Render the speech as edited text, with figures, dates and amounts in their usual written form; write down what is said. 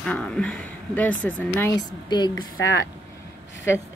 This is a nice big fat fifth